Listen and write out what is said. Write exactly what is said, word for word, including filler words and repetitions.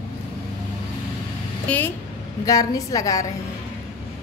ये गार्निश लगा रहे हैं।